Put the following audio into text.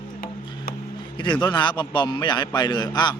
คิดถึงต้นฮักปอมปอมไม่อยากให้ไปเลยอ้าว